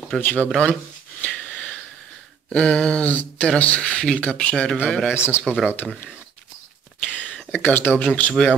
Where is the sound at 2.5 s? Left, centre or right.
Centre.